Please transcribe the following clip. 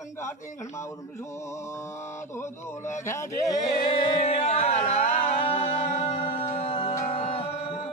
गाते घणमावरून।